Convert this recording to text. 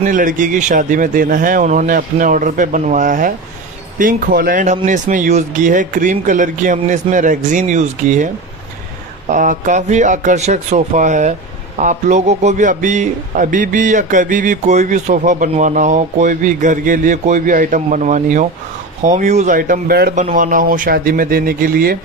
अपनी लड़की की शादी में देना है, उन्होंने अपने ऑर्डर पे बनवाया है। पिंक हॉलैंड हमने इसमें यूज़ की है, क्रीम कलर की हमने इसमें रेगजीन यूज़ की है। काफ़ी आकर्षक सोफ़ा है। आप लोगों को भी अभी भी या कभी भी कोई भी सोफ़ा बनवाना हो, कोई भी घर के लिए कोई भी आइटम बनवानी हो, home use item, bed बनवाना हो शादी में देने के लिए।